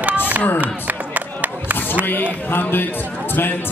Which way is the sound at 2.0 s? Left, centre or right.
Left.